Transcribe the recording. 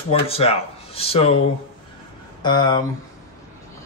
Works out. So.